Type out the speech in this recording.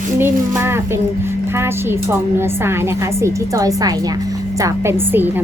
นิ่มมากเป็นผ้าชีฟองเนื้อทรายนะคะ สีที่จอยใส่เนี่ยจะเป็นสีน้ำ